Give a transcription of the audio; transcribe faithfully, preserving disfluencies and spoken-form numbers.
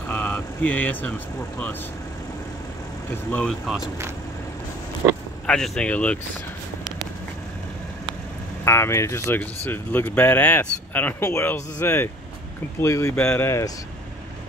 Uh, P A S M Sport Plus as low as possible. I just think it looks, I mean, it just looks, it looks badass. I don't know what else to say. Completely badass.